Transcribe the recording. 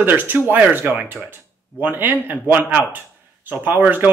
There's two wires going to it, one in and one out. So power is going.